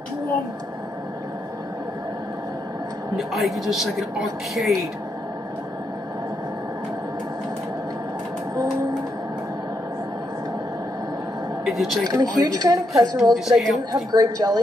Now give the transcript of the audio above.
I get just like an arcade. I'm a huge fan of crescent rolls, but I didn't have grape jelly.